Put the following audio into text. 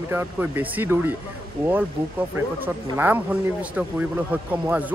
মিটাৰতকৈ বেছি দৌৰি world book of ৰেকৰ্ডছত নাম সন্নিৱিষ্ট কৰিবলৈ সক্ষম হোৱা।